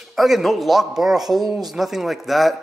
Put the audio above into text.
Again, no lock bar holes, nothing like that.